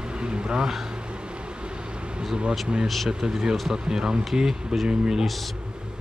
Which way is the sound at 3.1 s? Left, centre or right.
Centre.